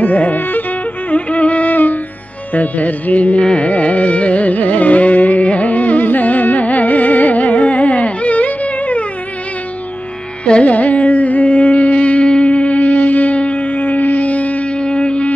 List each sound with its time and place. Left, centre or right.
0.0 s music: left
1.1 s music: left
3.4 s carnatic music: left
10.4 s music: left
10.7 s music: left
14.8 s music: left